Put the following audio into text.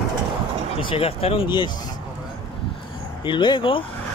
Y se gastaron 10. Y luego.